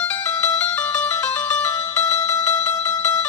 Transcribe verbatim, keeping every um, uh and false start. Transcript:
(no speech)